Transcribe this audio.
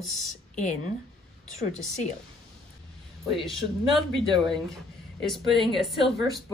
In through the seal. What you should not be doing is putting a silver spoon.